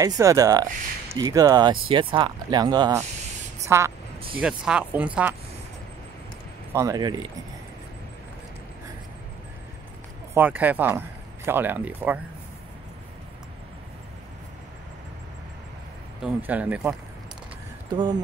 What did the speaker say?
白色的一个斜插，两个叉，一个叉红叉，放在这里。花开放了，漂亮的花儿，多么漂亮的花儿，多么。